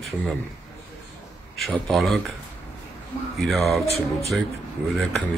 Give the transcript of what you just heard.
Խնդրում եմ, շատ արագ իր հարցը լուծեք, վերաքննիչ։